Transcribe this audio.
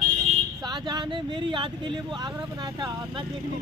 शाहजहां ने मेरी याद के लिए वो आगरा बनाया था और मैं देखने।